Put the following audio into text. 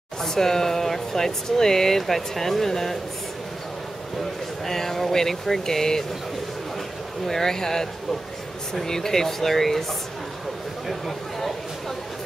So our flight's delayed by 10 minutes and we're waiting for a gate where I had some UK flurries.